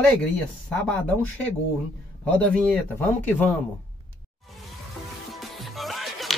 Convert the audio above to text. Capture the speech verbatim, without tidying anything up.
Alegria, sabadão chegou, hein? Roda a vinheta, vamos que vamos!